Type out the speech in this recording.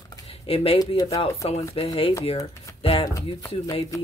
It may be about someone's behavior that you two may be